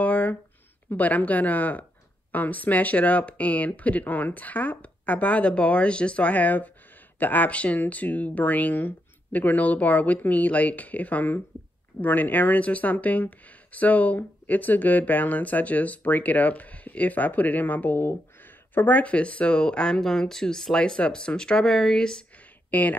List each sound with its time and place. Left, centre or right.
0.0 s a sound: centre
0.8 s speech: centre
22.7 s speech: centre